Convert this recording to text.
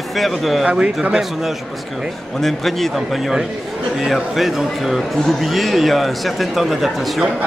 Faire d'un personnage parce qu'on est imprégné dans Pagnol. Et après, donc, pour l'oublier, il y a un certain temps d'adaptation.